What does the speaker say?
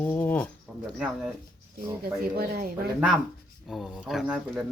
ผมอยากเงาไง จื่อก็สิบ่ได้ ไปเนาะ เล่นน้ำ โอ้ เอา ครับ ง่ายๆไปเล่น